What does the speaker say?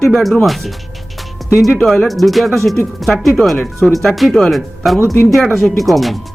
Bedroom আছে, তিনটি toilet, দুইটি অ্যাটাচ, একটি, চারটি toilet, sorry চারটি টয়লেট, তার মধ্যে তিনটি অ্যাটাচ, একটি কমন।